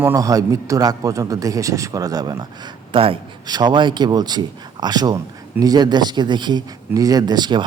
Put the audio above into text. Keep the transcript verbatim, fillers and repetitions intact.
মনে হয় মৃত্যুর আগ পর্যন্ত দেখে শেষ করা যাবে না। তাই সবাইকে বলছি, আসুন নিজের দেশকে দেখি, নিজের দেশকে।